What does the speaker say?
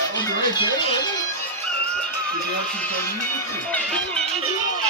That was right there, wasn't it? Did you have some Chinese with you?